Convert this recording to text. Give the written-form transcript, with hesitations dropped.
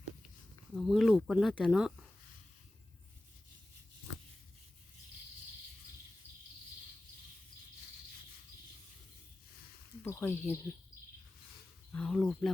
เอามือลูบก่อนเนาะจ้ะเนาะ บ่ค่อยเห็น เอาลูบแล้ว